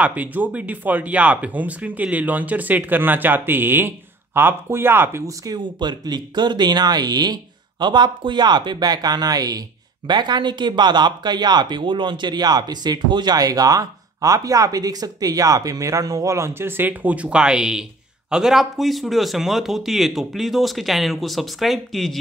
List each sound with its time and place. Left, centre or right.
0.0 s speech: right
5.2 s speech: right
5.6 s speech: right
7.8 s speech: right
10.0 s speech: right; by 22.1 s centre